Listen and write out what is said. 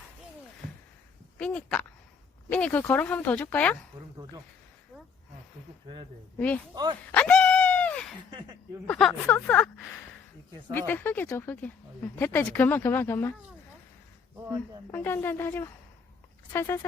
삐니까. 삐니 그 거름 한 번 더 줄까요? 거름 더 줘. 어, 듬뿍 줘야 돼. 위에. 어! 안 돼! 여기 솟아. 이렇게 해서. 밑에 흙에 줘, 흙에. 응, 됐다, 이제 그만, 그만, 그만. 어, 안 돼, 안 돼. 안 돼, 안 돼, 안 돼, 하지 마. 살살살.